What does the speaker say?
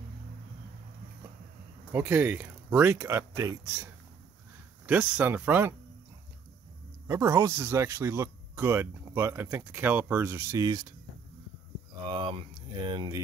Okay, brake updates. Discs on the front. Rubber hoses actually look good, but I think the calipers are seized. And the